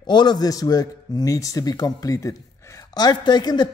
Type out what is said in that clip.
All of this work needs to be completed. I've taken the